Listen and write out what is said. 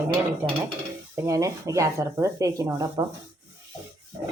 അതിന് വേണ്ടിയിട്ടാണ്. അപ്പം ഞാൻ ഗ്യാസ് അടുപ്പ് തേക്കിനോടൊപ്പം.